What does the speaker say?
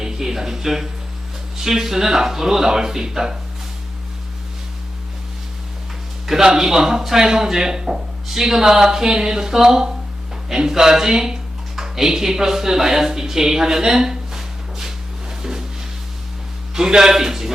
AK다. 밑줄. 실수는 앞으로 나올 수 있다. 그 다음 2번 합차의 성질. 시그마 K는 1부터 N까지 AK 플러스 마이너스 BK 하면은 분배할 수 있지.